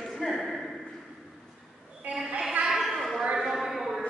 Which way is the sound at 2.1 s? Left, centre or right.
Right.